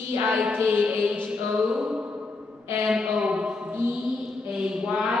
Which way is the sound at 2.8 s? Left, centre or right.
Centre.